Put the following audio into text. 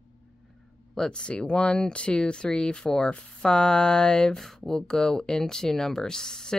Let's see, 1, 2, 3, 4, 5. We'll go into number 6.